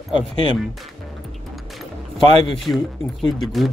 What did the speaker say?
of him. 5 if you include the group.